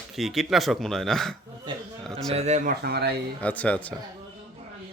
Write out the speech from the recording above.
কি কীটনাশক মনে হয় না? আচ্ছা। আচ্ছা আচ্ছা।